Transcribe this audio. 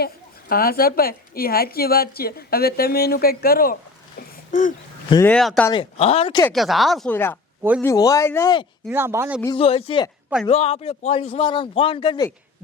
હા સરપંચ, એ સાચી વાત છે. હવે તમે એનું કંઈક કરો. લે, તારે હરખે કે હાર સોર્યા કોઈ દી હોય નહીં, એના બાને બીજો હશે. પણ જો આપણે પોલીસ વાળાને ફોન કરી દઈ.